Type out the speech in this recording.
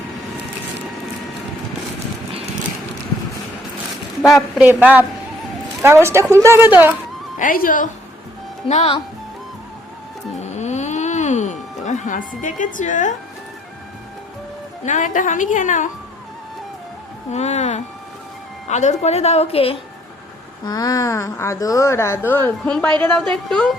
বাপ রে বাপ, কাগজটা খুলতে হবে তো। এই যো না, তোমার হাসি দেখেছ? না, একটা হামি খেয়ে নাও। হ্যাঁ, আদর করে দাও ওকে। হ্যাঁ, আদর আদর। ঘুম পাইরে দাও তো একটু।